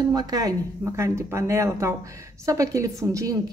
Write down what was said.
Uma carne de panela tal. Sabe aquele fundinho que